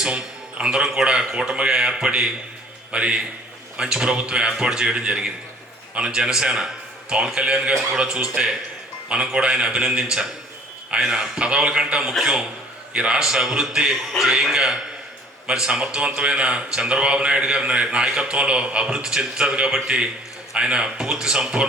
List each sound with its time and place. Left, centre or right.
0.6 s a man's voice: centre